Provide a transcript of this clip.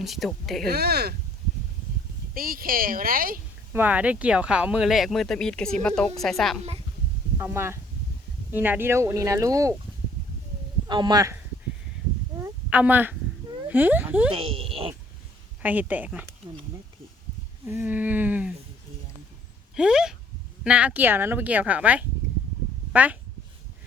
สิตกแท้เฮ้ย ตีแขวได้ ว่าได้เกี่ยวข้าวมื้อแรกมื้อตำอิดก็สิมาตกใส่ซ้ำ เอามา นี่นะดิลูก นี่นะลูก เอามา เอามา มันแตก ไผเฮ็ดแตกนะ มันน่ะที่ เฮ้ย นาเอาเกี่ยวนะ ลงไปเกี่ยวข้าวไป ไป